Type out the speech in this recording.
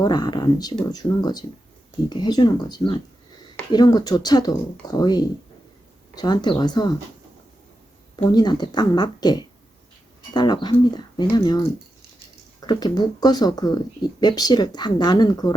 라는 식으로 주는 거지. 이게 해주는 거지만 이런 것조차도 거의 저한테 와서 본인한테 딱 맞게 해달라고 합니다. 왜냐면 그렇게 묶어서 그 맵시를 딱 나는.